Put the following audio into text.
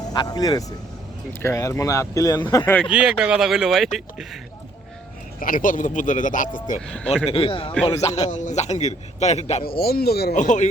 হাত ক্লিয়ার আছে। আর মনে হয় হাত ক্লিয়ার না, কি একটা কথা কইলো ভাই। আরে কত মতো বুঝতে না, আস্তে আস্তে জাহাঙ্গীর অন্ধকার।